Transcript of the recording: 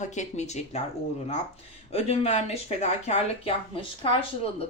Hak etmeyecekler uğruna. Ödün vermiş, fedakarlık yapmış, karşılığında.